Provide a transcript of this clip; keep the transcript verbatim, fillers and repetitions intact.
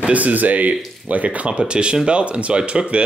This is a like a competition belt, and so I took this.